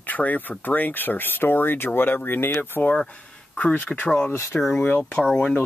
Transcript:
Tray for drinks or storage or whatever you need it for. Cruise control on the steering wheel, power windows.